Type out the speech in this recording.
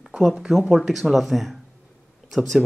को आप क्यों पॉलिटिक्स में लाते हैं? सबसे।